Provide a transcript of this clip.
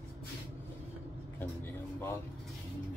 کم دیگه هم بال.